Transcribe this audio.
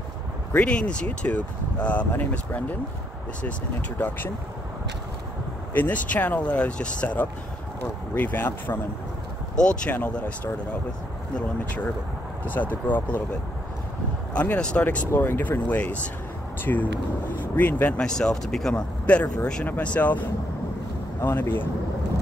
Greetings, YouTube. My name is Brendan. This is an introduction. In this channel that I was just set up, or revamped from an old channel that I started out with, a little immature, but decided to grow up a little bit. I'm going to start exploring different ways to reinvent myself, to become a better version of myself. I want to be a